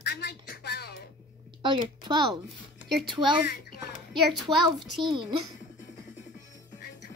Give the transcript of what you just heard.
I'm like 12. Oh, you're 12. You're 12. Yeah, I'm 12. You're 12 teen. I'm